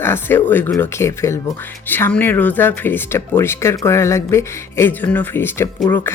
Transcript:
আছে ওইগুলো খেয়ে ফেলবো। সামনে রোজা, ফ্রিজটা পরিষ্কার করা লাগবে, এই জন্য ফ্রিজটা পুরো।